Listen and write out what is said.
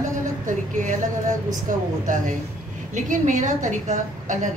अलग अलग तरीके, अलग अलग उसका वो होता है, लेकिन मेरा तरीका अलग।